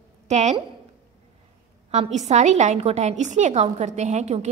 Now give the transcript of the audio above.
10। हम इस सारी लाइन को 10 इसलिए काउंट करते हैं क्योंकि